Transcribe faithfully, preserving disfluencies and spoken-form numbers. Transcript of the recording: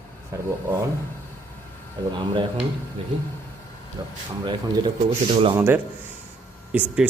Servo on. এবং আমরা এখন দেখি, আমরা এখন যেটা করবো সেটা হলো আমাদের স্পিড।